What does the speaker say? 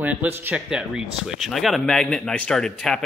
Went, let's check that reed switch. And I got a magnet and I started tapping.